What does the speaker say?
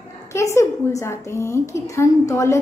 कैसे भूल जाते हैं कि धन दौलत।